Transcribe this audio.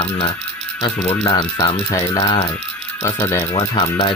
ำนะ ถ้าสมมติด่านซ้ำใช้ได้ ก็แสดงว่าทำได้